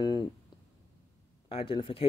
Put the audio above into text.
Identification.